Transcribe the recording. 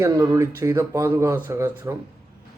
அருளி செய்த பாதுகா சகஸ்ரம்.